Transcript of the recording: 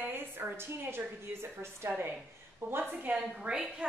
Or a teenager could use it for studying. But once again, great.